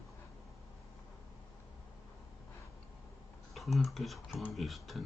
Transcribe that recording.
토요일 꽤 적중한 게 있을 텐데.